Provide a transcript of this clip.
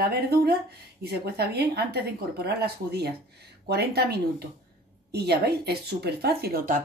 La verdura y se cueza bien antes de incorporar las judías. 40 minutos. Y ya veis, es súper fácil. Lo